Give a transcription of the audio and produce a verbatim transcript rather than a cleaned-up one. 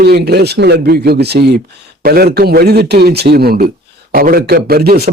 ക്ലേശങ്ങൾ അനുഭവിക്കുകയൊക്കെ ചെയ്യും, പലർക്കും വഴിതെറ്റുകയും ചെയ്യുന്നുണ്ട്. അവിടെയൊക്കെ പരിചയ.